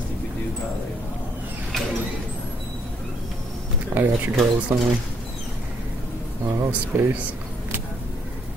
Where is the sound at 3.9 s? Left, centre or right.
Right.